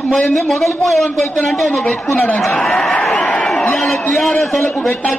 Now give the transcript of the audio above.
పోయింది, మొగలిపోయామని పోయిస్తానంటే ఆయన పెట్టుకున్నాడంట. ఇవాళ టీఆర్ఎస్ వాళ్ళకు పెట్టాలి.